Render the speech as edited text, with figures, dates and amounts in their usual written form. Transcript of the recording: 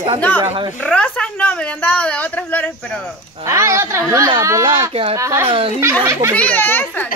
No, rosas no, me habían dado de otras flores, pero... Ah, de otras flores. Una volada que para así, como Sí, de esas.